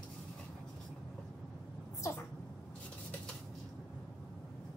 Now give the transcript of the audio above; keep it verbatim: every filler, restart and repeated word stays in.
Streusel.